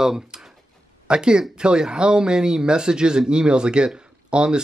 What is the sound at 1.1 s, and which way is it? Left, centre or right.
Speech, right.